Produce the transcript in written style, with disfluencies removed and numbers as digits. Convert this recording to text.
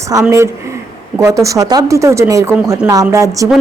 সামনের গত শতাব্দীতেও যেন এরকম ঘটনা আমরা জীবনে।